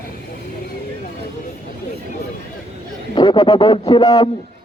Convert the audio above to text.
যে কথা বলছিলাম।